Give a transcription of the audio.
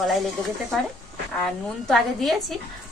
গলায় লেগে যেতে পারে। আর নুন তো আগে দিয়েছি।